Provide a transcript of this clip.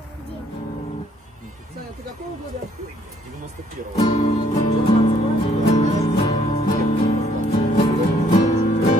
Саня, ты какого года? 91-го.